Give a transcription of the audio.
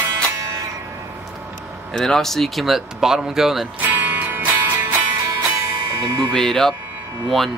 And then obviously you can let the bottom one go and then move it up one